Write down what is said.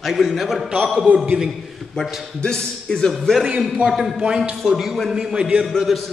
I will never talk about giving. But this is a very important point for you and me, my dear brothers.